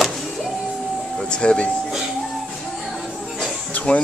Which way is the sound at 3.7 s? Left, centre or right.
Left.